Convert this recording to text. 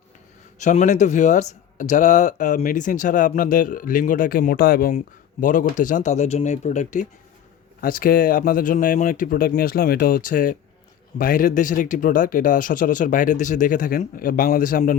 সম্মানিত ভিউয়ার্স, যারা মেডিসিন ছাড়া আপনাদের লিঙ্গটাকে মোটা এবং বড় করতে চান তাদের জন্য এই প্রোডাক্টটি। আজকে আপনাদের জন্য এমন একটি প্রোডাক্ট নিয়ে আসলাম। এটা হচ্ছে বাইরের দেশের একটি প্রোডাক্ট। এটা সচরাচর বাইরের দেশে দেখে থাকেন, বাংলাদেশে আমরা।